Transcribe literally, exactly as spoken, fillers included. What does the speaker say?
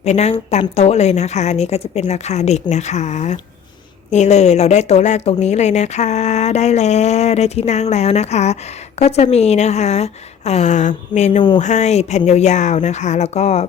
ไปนั่งตามโต๊ะเลยนะคะอันนี้ก็จะเป็นราคาเด็กนะคะ นี่เลยเราได้โต๊ะแรกตรงนี้เลยนะคะ ได้แล้วได้ที่นั่งแล้วนะคะ ก็จะมีนะคะ เมนูให้แผ่นยาวๆนะคะ แล้วก็